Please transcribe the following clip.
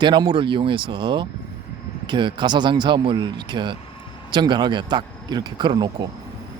대나무를 이용해서 이렇게 가사장삼을 이렇게 정갈하게 딱 이렇게 걸어 놓고.